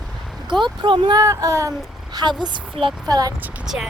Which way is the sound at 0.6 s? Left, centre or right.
Right.